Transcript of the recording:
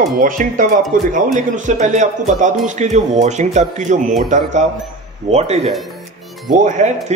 Washing tub आपको दिखाऊं, लेकिन उससे पहले आपको बता दूं उसके जो वॉशिंग टब की जो मोटर का वॉटेज है वो है।